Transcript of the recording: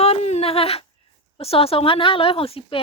นนะคะพศ2568